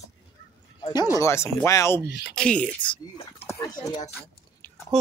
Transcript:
Y'all look like some wild kids.